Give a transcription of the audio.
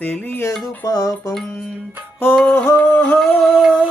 తెలియదు పాపం. హో హో హో.